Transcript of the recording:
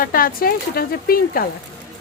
একটা আছে, সেটা হচ্ছে পিঙ্ক কালার।